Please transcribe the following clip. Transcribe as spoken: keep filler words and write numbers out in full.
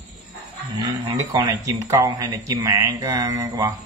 Ừ, không biết con này chim con hay là chim mẹ các bạn.